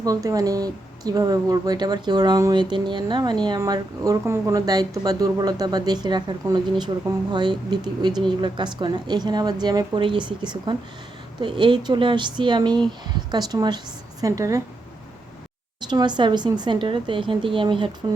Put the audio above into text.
বলতে মানে কিভাবে বলবো, এটা আবার কেউ রং ওয়েতে নিয়ে না, মানে আমার ওরকম কোনো দায়িত্ব বা দুর্বলতা বা দেখে রাখার কোনো জিনিস ওরকম ভয় ভীতি ওই জিনিসগুলো কাজ করে না। এখানে আবার জ্যামে পড়ে গেছি কিছুক্ষণ। তো এই চলে আসছি আমি কাস্টমার সেন্টারে, কাস্টমার সার্ভিসিং সেন্টারে। তো এখান থেকে আমি হেডফোন।